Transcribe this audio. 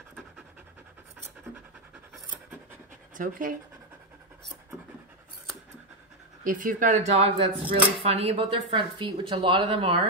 It's okay. If you've got a dog that's really funny about their front feet, which a lot of them are,